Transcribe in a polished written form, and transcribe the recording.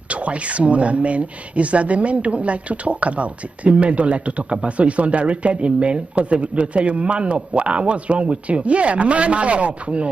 Twice more than men, is that the men don't like to talk about it. The men don't like to talk about it. So it's underrated in men because they tell you, man up, what's wrong with you? Yeah, man up. No.